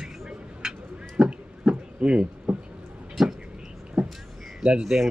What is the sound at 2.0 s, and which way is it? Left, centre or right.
Speech, right.